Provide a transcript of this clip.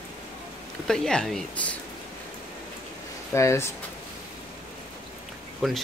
But yeah, I mean, there's.